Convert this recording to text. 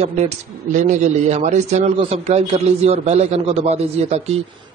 Updates लेने के लिए हमारे इस चैनल को सब्सक्राइब कर लीजिए और बेल आइकन को दबा दीजिए ताकि।